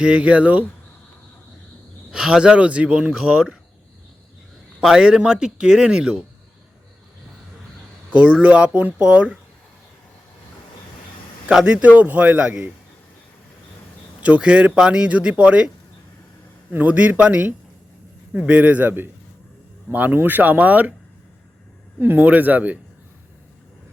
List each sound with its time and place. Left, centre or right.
0.0 s speech: centre
2.0 s speech: centre
4.9 s speech: centre
8.1 s speech: right
11.6 s speech: right
14.2 s speech: right
16.7 s speech: right
22.0 s speech: right